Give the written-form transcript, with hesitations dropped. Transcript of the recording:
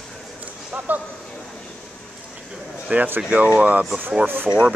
They have to go before 4.